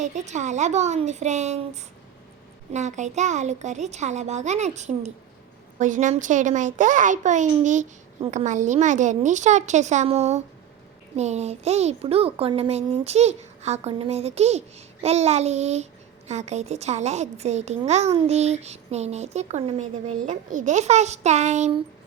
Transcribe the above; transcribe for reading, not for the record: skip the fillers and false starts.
అయితే చాలా బాగుంది ఫ్రెండ్స్. నాకైతే ఆలు కర్రీ చాలా బాగా నచ్చింది. భోజనం చేయడం అయితే అయిపోయింది. ఇంకా మళ్ళీ మా జర్నీ స్టార్ట్ చేసాము. నేనైతే ఇప్పుడు కొండ మీద నుంచి ఆ కొండ మీదకి వెళ్ళాలి. నాకైతే చాలా ఎగ్జైటింగ్గా ఉంది. నేనైతే కొండ మీద వెళ్ళడం ఇదే ఫస్ట్ టైం.